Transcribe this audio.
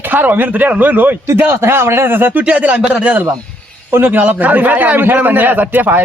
খারো, আমি তো লই লই। তুই দেওয়াস না, হ্যাঁ, আমার এটা আছে, তুই টিয়া দিলে আমি বেটা টিয়া দিলাম, অন্য কি আলাপ নাই। আরে ভাই, আমি 1000 টাকা পাই।